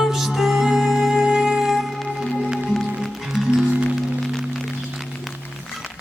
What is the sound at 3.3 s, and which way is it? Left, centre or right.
Music, centre.